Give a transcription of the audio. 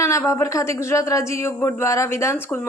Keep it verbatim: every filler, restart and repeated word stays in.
ભાભર ખાતે ગુજરાત રાજ્ય યોગ બોર્ડ દ્વારા વેદાંત સ્કૂલમાં.